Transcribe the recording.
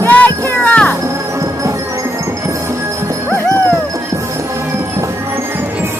Yay, Kira! Woohoo!